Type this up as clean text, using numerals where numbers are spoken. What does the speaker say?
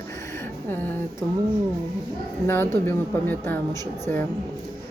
Тому на Adobe ми пам'ятаємо, що це.